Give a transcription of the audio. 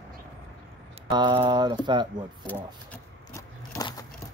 A lot of fatwood fluff.